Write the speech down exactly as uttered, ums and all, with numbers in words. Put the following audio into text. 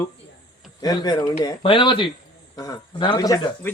ఏం పేరు ఉండే? మైనావతి. ఆహా. మేనత్త బిడ్డ.